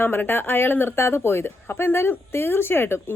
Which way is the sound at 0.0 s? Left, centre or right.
Left.